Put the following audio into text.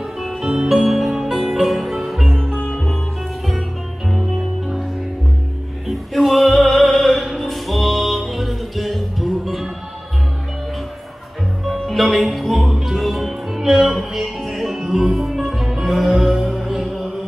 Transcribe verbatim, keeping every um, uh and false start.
Eu ando fora do tempo, não me encontro, não me entendo, não.